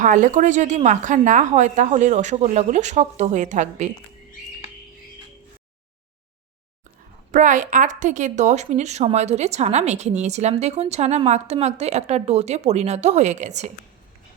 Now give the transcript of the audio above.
ভালো করে যদি মাখা না হয় তাহলে রসগোল্লাগুলো শক্ত হয়ে থাকবে। প্রায় 8 থেকে 10 মিনিট সময় ধরে ছানা মেখে নিয়েছিলাম। দেখুন, ছানা মাখতে মাখতে একটা ডোতে পরিণত হয়ে গেছে।